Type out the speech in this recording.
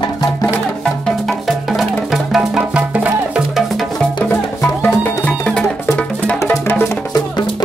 (no speech)